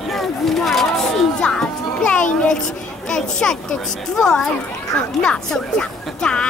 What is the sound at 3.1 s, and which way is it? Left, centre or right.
Speech, centre.